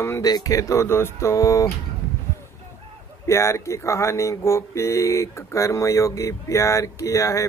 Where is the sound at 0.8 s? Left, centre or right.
Left.